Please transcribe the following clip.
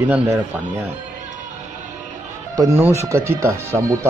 Pimpinan Daerah Paniai. Penuh sukacita sambutan.